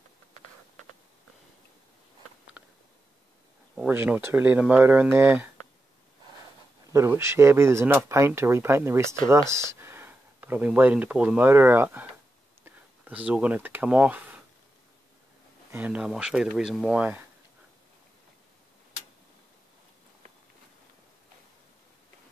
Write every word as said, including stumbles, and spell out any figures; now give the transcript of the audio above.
Original two litre motor in there. A little bit shabby, there's enough paint to repaint the rest of this, but I've been waiting to pull the motor out. This is all gonna have to come off, and um, I'll show you the reason why.